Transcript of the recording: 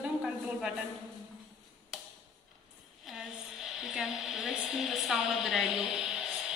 Control button, as you can listen the sound of the radio.